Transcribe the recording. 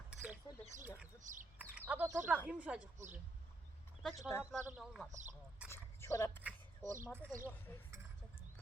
Gelsene de şuraya kızım. Abla toprak yumuşacık bugün. Da çoraplarım olmadı. Çorap olmadı da yok. Neyse.